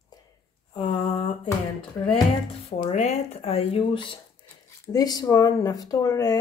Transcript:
And red, for red I use this one, Naphthol Red.